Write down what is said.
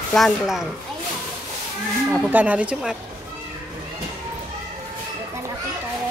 Pelan-pelan. Nah, bukan hari Jumat. Bukan aku.